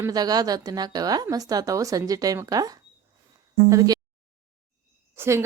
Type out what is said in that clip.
ಟೈಮ್ದಾಗ ಅದು ತಿನ್ನಾಕವ ಮಸ್ತ್ ಆತಾವು ಸಂಜೆ ಟೈಮ್ಕ. ಅದಕ್ಕೆ ಶೇಂಗಾ.